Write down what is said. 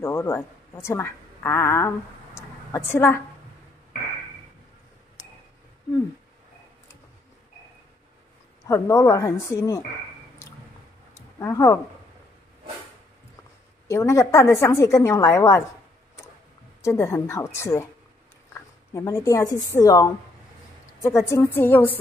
柔软，要吃吗？啊，我吃了。很柔软，很细腻，然后有那个蛋的香气跟牛奶味，真的很好吃哎！你们一定要去试哦，这个经济又实。